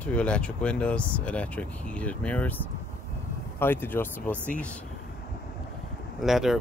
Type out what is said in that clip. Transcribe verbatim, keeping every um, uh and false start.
Two electric windows, electric heated mirrors, height adjustable seat, leather.